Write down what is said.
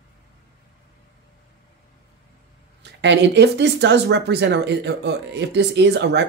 And if this does represent, if this is a